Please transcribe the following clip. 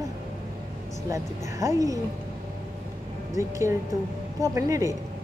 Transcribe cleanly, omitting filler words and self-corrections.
Salat tiap hari. Zikir tu. Tu apa benda, dek?